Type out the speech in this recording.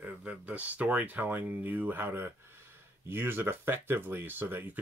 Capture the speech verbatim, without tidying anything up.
The, the storytelling knew how to use it effectively so that you could.